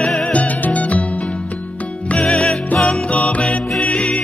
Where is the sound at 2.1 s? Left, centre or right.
Centre.